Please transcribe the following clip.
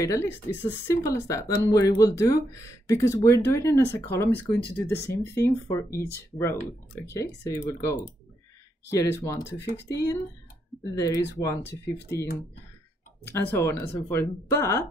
A list. It's as simple as that. And what it will do, because we're doing it as a column, it's going to do the same thing for each row. Okay, so it will go, here is 1 to 15, there is 1 to 15, and so on and so forth. But